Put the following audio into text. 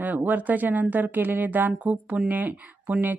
व्रताच्या नंतर केलेले दान खूप पुण्य.